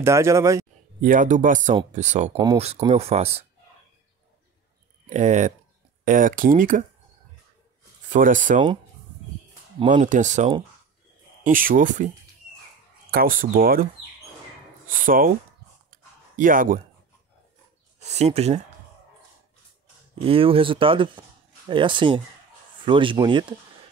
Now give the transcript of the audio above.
Ela vai. E a adubação, pessoal, como eu faço? É a química, floração, manutenção, enxofre, cálcio boro, sol e água. Simples, né? E o resultado é assim, flores bonitas.